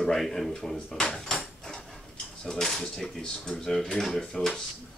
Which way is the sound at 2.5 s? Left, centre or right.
Centre.